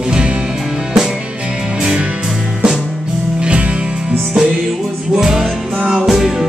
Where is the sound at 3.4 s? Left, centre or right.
Right; by 6.3 s centre.